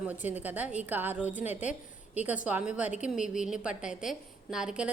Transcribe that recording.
వచ్చింది కదా. ఇక ఆ రోజునైతే ఇక స్వామివారికి మీ వీలుని పట్టు అయితే నారికేల.